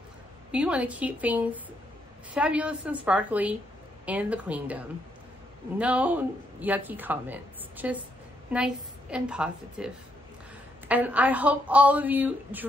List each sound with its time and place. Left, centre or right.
0.5 s speech: centre
10.9 s speech: centre